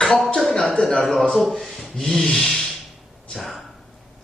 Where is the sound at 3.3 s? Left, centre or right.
Centre.